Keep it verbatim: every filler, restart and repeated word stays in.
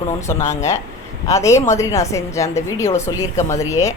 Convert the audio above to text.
சொன்னாங்க. அதே மாதிரி நான் செஞ்சேன், அந்த வீடியோவில் சொல்லியிருக்க மாதிரியே.